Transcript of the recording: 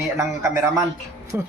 Ng cameraman.